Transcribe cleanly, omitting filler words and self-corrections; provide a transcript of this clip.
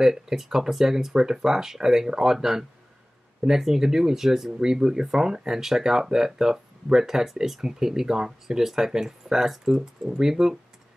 It takes a couple seconds for it to flash, and then you're all done. The next thing you can do is just reboot your phone and check out that the red text is completely gone. So just type in fastboot reboot.